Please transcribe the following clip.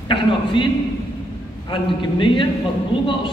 إحنا واقفين عند كمية مطلوبه.